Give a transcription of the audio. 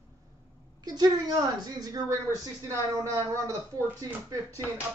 Continuing on, CNC Group break number 6909. We're on to the 14-15.